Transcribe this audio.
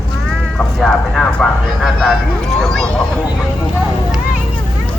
คำหยาบไม่น่าฟังเลยหน้าตาดีแต่คนเขาพูดมึงพูดกู